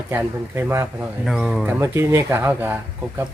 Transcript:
อาจารย์เพิ่นเคยมาพี่น้องเอ้ย โดย แต่เมื่อกี้นี่ก็เฮาก็คบกับ